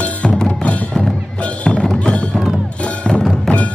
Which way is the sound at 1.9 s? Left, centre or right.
Left.